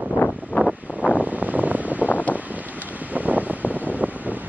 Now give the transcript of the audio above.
(no speech)